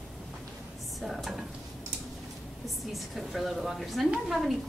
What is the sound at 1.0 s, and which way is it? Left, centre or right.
Stir, centre.